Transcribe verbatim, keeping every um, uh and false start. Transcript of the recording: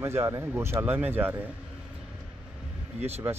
में जा रहे हैं, गौशाला में जा रहे हैं। ये।